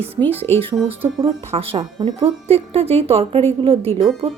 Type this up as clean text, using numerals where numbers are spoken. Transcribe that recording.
কিশমিশ এই সমস্ত পুরো ঠাসা, মানে প্রত্যেকটা যেই তরকারিগুলো দিল।